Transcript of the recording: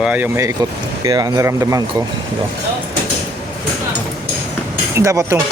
Ayaw maikot. Kaya naramdaman ko. No. Dapat tong